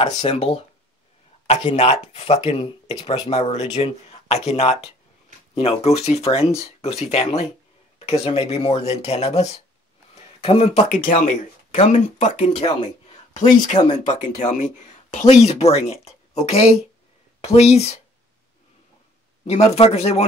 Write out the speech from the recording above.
Assemble. I cannot fucking express my religion. I cannot, you know, go see friends, go see family, because there may be more than 10 of us. Come and fucking tell me. Come and fucking tell me. Please come and fucking tell me. Please bring it. Okay? Please? You motherfuckers that want